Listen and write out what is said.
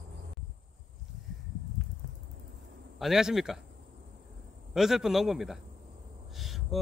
안녕하십니까, 어설픈 농부입니다.